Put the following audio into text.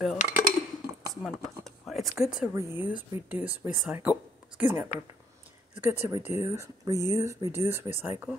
Bill. So I'm gonna put the water. It's good to reuse, reduce, recycle. Excuse me, I burped. It's good to reduce, reuse, reduce, recycle.